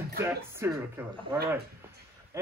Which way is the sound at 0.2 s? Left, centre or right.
Centre.